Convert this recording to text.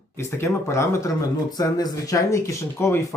І з такими параметрами, ну, це не звичайний кишеньковий.